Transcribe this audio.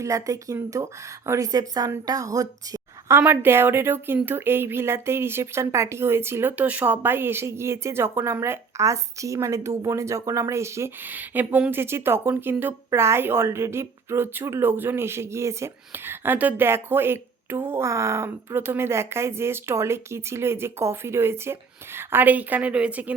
ভিলাতে কিন্তু রিসেপশানটা হচ্ছে। আমার দেওরেরও কিন্তু এই ভিলাতেই রিসেপশান পার্টি হয়েছিল। তো সবাই এসে গিয়েছে। যখন আমরা আসছি, মানে দু বোনে যখন আমরা এসে পৌঁছেছি, তখন কিন্তু প্রায় অলরেডি প্রচুর লোকজন এসে গিয়েছে। তো দেখো একটু প্রথমে দেখাই যে স্টলে কী ছিল। এই যে কফি রয়েছে, আর এইখানে রয়েছে কিন্তু।